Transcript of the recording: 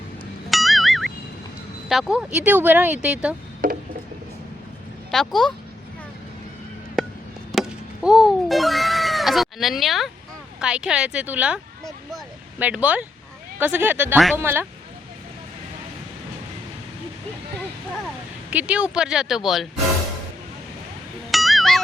टाकू, इथे उभे राहा, इथे इथं टाकू. ओ असं. अनन्या, काय खेळायचंय तुला? Bat ball. कसं खेळतात दाखव मला. किती ऊपर जातो बॉल?